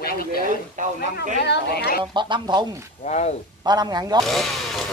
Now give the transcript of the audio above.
5 thùng. 35 ngàn gói.